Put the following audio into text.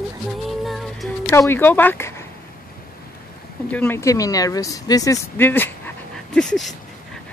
Can we go back? You're making me nervous. This is.